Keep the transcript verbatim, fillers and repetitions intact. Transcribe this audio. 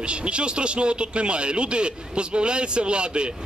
Нічого страшного тут немає. Люди позбавляються влади.